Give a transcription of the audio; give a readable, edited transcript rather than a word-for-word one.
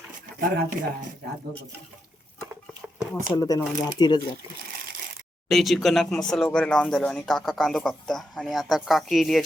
हातार घालते काय त्याच्या हात बघ. मसाला त्यानं माझ्या हातीरच घातला. ते चिकनाक मसाला वगैरे लावून झालो आणि काका कांदो कापता आणि आता काकी इली.